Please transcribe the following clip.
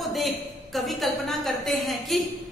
देख कवि कल्पना करते हैं कि।